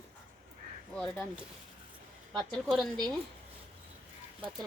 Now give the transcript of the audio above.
ఊరడానికి. బచ్చల కూర ఉంది, బచ్చల.